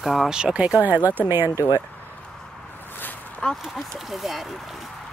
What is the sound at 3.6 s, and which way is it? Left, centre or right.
Speech, centre.